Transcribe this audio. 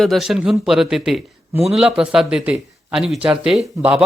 दर्शन घेऊन परत येते. मोनूला प्रसाद देते आणि विचारते, बाबा.